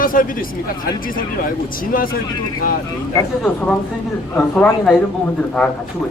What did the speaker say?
설비도 있습니까? 감지 설비 말고 진화 설비도 다 돼 있나요? 자체적으로 소방이나 이런 부분들은 다 갖추고.